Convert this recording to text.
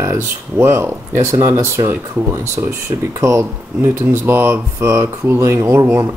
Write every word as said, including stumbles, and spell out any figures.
as well. Yeah, so not necessarily cooling, so it should be called Newton's law of uh, cooling or warming.